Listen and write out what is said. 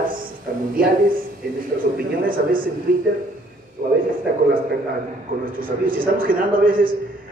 Hasta mundiales, en nuestras opiniones, a veces en Twitter, o a veces hasta con nuestros amigos. Y estamos generando a veces